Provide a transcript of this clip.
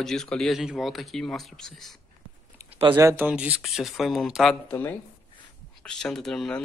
O disco ali, a gente volta aqui e mostra pra vocês. Rapaziada, então o disco já foi montado também. O Cristiano tá terminando.